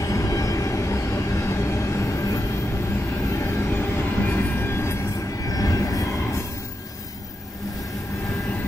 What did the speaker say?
(no speech)